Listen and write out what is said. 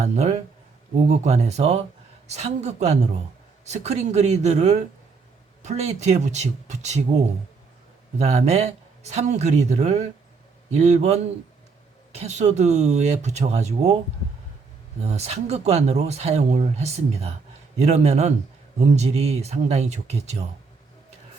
5극관에서 3극관으로 screen grid를 plate에 붙이고 그 다음에 3grid를 1번 cathode에 붙여가지고 3극관으로 사용을 했습니다. 이러면은 음질이 상당히 좋겠죠.